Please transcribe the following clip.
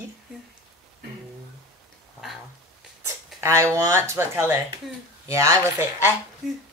I want what color? Yeah, I will say eh.